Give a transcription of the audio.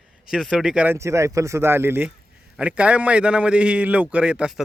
शिरसवडीकरांची rifle सुद्धा आलेली आणि काय मैदानामध्ये ही लवकर येत असतात.